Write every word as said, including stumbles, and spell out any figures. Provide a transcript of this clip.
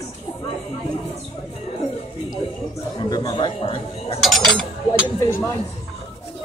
A bit more rice, right? I didn't finish mine.